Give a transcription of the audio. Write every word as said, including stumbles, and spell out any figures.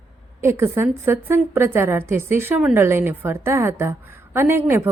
એક સંત સત્સંગ પ્રચારાર્થે શિષ્યમંડળ લઈને ફરતા હતા. અનેકને.